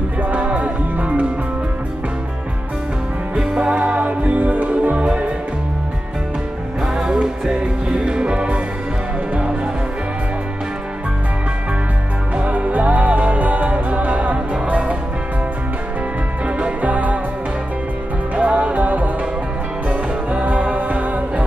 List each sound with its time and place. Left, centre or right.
0.2 s music: right
3.3 s music: right
7.0 s music: centre
12.4 s music: right
16.4 s music: right
16.8 s music: right
18.3 s music: right